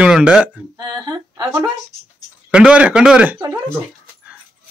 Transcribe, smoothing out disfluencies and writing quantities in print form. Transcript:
ഉണ്ട്. കൊണ്ടുപോരെ കൊണ്ടുപോരെ.